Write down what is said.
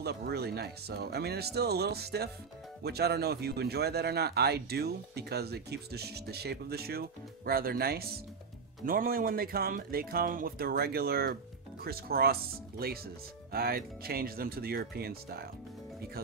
Up really nice. So, I mean, it's still a little stiff, which I don't know if you enjoy that or not. I do, because it keeps the shape of the shoe rather nice. Normally when they come, they come with the regular crisscross laces. I changed them to the European style because